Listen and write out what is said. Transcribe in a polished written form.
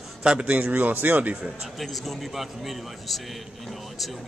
Type of things we're going to see on defense? I think it's going to be by committee, like you said, until we